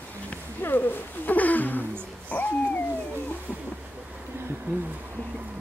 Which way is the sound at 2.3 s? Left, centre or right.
Left.